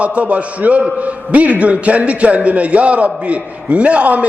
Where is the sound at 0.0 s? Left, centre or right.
Right.